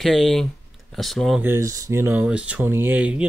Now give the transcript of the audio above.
As long as, you know, it's 28. You